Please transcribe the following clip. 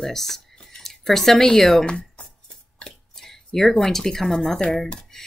This. For some of you, you're going to become a mother.